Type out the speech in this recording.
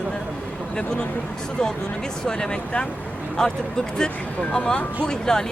Ve bunun hukuksuz olduğunu biz söylemekten artık bıktık ama bu ihlali.